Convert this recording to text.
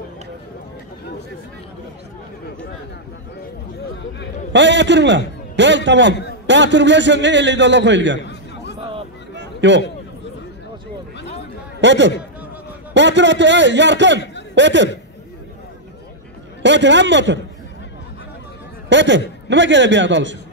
Ha, o'tiringlar. Bo'l, tamom. Botir bilan shunga $50 qo'yilgan. Yo'q. O'tir. Botir o'tir, ey, Yorqin, o'tir. O'tir, hamma o'tir. O'tir. Nima kerak bu yoqda olish?